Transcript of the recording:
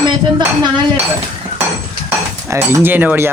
இங்கே என்ன வழியா?